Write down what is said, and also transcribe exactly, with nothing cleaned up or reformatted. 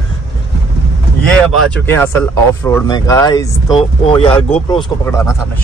ये अब आ चुके हैं असल ऑफ रोड में गाइस। तो वो यार गोप्रो उसको पकड़ाना था।